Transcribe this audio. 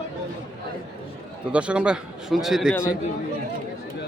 তো দর্শক, আমরা শুনছি, দেখছি।